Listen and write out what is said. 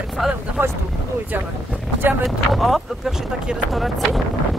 Ale no chodź tu, tu idziemy. Idziemy tu, o, do pierwszej takiej restauracji.